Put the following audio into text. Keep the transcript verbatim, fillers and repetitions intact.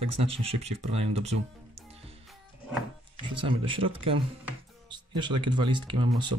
Tak znacznie szybciej w porównaniu do bzu. Wrzucamy do środka. Jeszcze takie dwa listki mam.